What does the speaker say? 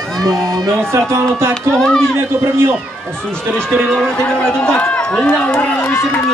Máme odstartováno, tak koho uvidíme jako prvního? 844 Laura Tejmerová, je to tak. Laura na místě první.